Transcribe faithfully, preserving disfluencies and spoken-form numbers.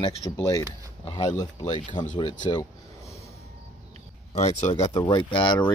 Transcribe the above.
An extra blade, a high lift blade comes with it too. All right, so I got the right battery.